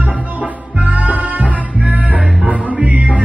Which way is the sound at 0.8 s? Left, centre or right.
Right.